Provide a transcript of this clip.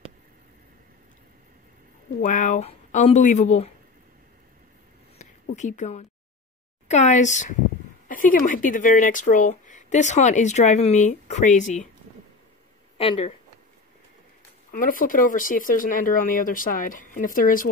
Wow. Unbelievable. We'll keep going. Guys, I think it might be the very next roll. This hunt is driving me crazy. Ender. I'm going to flip it over, see if there's an ender on the other side. And if there is, we'll